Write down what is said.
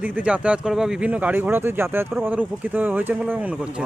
দিক দিয়ে যাতায়াত করে বা বিভিন্ন গাড়ি ঘোড়াতে যাতায়াত করে কতটা উপকৃত হয়েছেন বলে মনে করছেন?